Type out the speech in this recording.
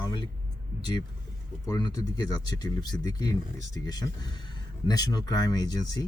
আওয়ামী লীগ যে পরিণতির দিকে যাচ্ছে, Tulip Siddiqui investigation, National Crime Agency.